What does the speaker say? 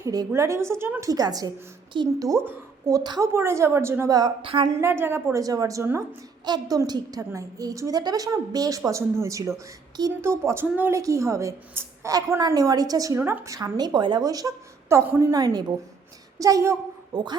Regular ইউজের জন্য ঠিক আছে, কিন্তু কোথাও পরে যাওয়ার জন্য বা ঠান্ডার জায়গা পরে যাওয়ার জন্য একদম ঠিকঠাক নয়। এই চুড়িদারটা বেশ আমার বেশ পছন্দ হয়েছিল, কিন্তু পছন্দ হলে কী হবে, এখন আর নেওয়ার ইচ্ছা ছিল না। সামনেই পয়লা বৈশাখ, তখনই নয় নেব। যাই হোক, ওখান।